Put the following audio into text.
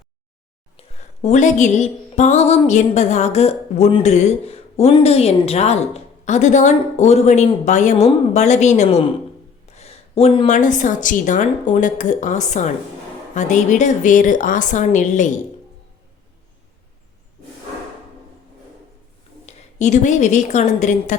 உலகில் பாவம் என்பதாக ஒன்று உண்டு என்றால் அதுதான் ஒருவனின் பயமும் பலவீனமும். உன் மனசாட்சிதான் உனக்கு ஆசான், அதைவிட வேறு ஆசான் இல்லை. இதுவே விவேகானந்தரின்.